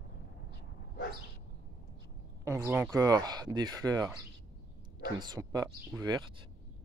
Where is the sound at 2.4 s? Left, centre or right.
Centre.